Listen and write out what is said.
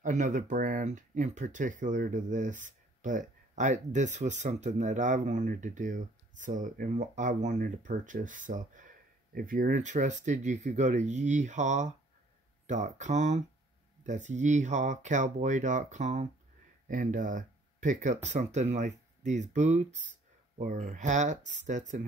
another brand in particular to this, but this was something that I wanted to do, so, and I wanted to purchase. So if you're interested, you could go to yeehaw.com. That's yeehawcowboy.com, and pick up something like these boots or hats, Stetson.